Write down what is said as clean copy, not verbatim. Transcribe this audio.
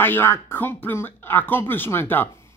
Your accomplishment.